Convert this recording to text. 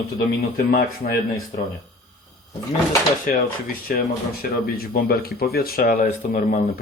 Do minuty max na jednej stronie. W międzyczasie oczywiście mogą się robić bąbelki powietrza, ale jest to normalny